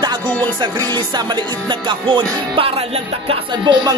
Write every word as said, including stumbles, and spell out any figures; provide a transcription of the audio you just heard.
Tago ang sarili sa maliit na kahon para lang takasan mo mga